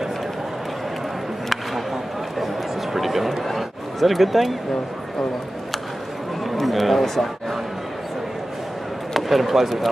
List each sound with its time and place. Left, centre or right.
2.3 s a sound: centre
6.4 s speech: centre
9.1 s speech: centre